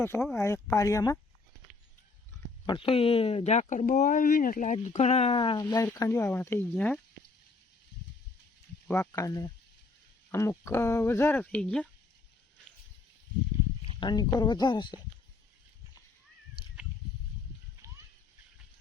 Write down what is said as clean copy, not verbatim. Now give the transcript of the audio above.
હતો આ એક પારિયામાં, પણ તો એ ઝાકર બહુ આવી ને એટલે આજ ઘણા ડાયરખા જો આવા થઈ ગયા વાંકાને, અમુક વધારે થઈ ગયા, આની કોર વધારે છે.